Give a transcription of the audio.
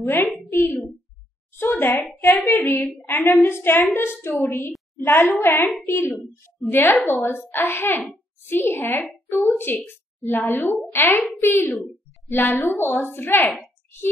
And Peelu. So that here we read and understand the story Lalu and Peelu. There was a hen. She had two chicks, Lalu and Peelu. Lalu was red. He